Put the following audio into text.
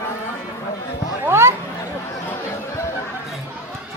โอ๊ย